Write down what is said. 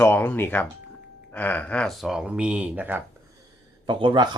2 นี่ครับ 52 มีนะครับ ปรากฏว่า